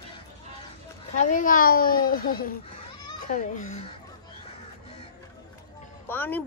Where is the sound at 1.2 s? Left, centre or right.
Left.